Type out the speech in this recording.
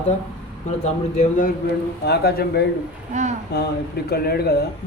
మన తమ్ముడు దేవుని దగ్గరికి పోయిండు, ఆకాశం పోయిండు. ఇప్పుడు ఇక్కడ లేడు కదా.